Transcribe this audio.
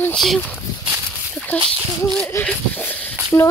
No.